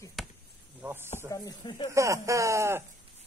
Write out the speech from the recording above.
Nossa.